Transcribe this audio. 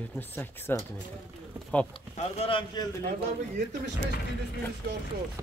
78 santimetr. Hop. Sardor ham keldi. Sardor 75 плюс минус ga olib.